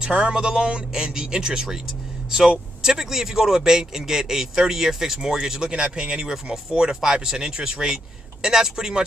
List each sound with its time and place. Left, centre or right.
0.0 s speech: right
2.8 s speech: centre